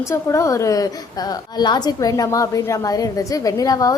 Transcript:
கொஞ்சம் கூட ஒரு லாஜிக் வேண்டாமா அப்படின்ற மாதிரி இருந்துச்சு. வெண்ணிலாவாவது.